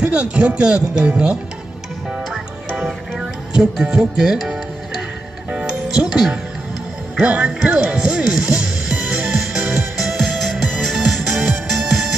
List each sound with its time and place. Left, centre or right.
0.0 s speech: centre
2.0 s music: centre
7.2 s speech: centre
9.6 s music: right
10.0 s music: centre